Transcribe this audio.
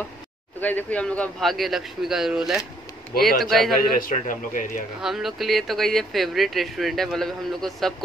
तो गाइस देखो ये हम लोग का भाग्य लक्ष्मी का रोल है। ये तो गाइस हम लोग रेस्टोरेंट है हम लोग का एरिया का, हम लोग के लिए तो गाइस ये फेवरेट रेस्टोरेंट है, मतलब हम लोग को सबको।